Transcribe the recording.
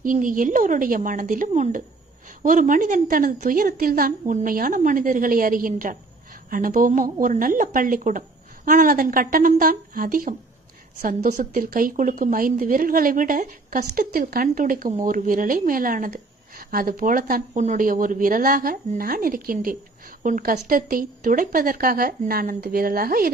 இங்கு எல்லோருடைய மனதிலும் உண்டு. ஒரு மனிதன் தனது துயரத்தில் தான் உண்மையான மனிதர்களை அறிகின்றான். அனுபவமோ ஒரு நல்ல பள்ளிக்கூடம், ஆனால் அதன் கட்டணம்தான் அதிகம். சந்தோஷத்தில் கை குலுக்கும் 5 விரல்களை விட கஷ்டத்தில் கண் துடைக்கும் ஒரு விரலே மேலானது. அதுபோலத்தான் உன்னுடைய ஒரு விரலாக நான் இருக்கின்றேன். உன் கஷ்டத்தை துடைப்பதற்காக நான் அந்த விரலாக.